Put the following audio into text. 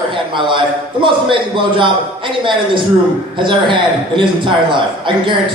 Ever had in my life. The most amazing blowjob any man in this room has ever had in his entire life. I can guarantee.